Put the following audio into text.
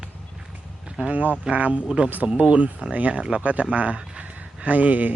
งอกงามอุดมสมบูรณ์อะไรเงี้ยเราก็จะมา ให้